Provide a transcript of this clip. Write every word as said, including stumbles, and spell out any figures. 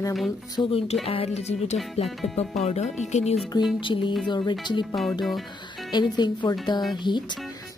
And I'm also going to add a little bit of black pepper powder. You can use green chilies or red chili powder, anything for the heat.